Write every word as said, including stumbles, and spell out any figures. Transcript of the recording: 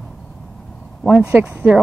one six zero.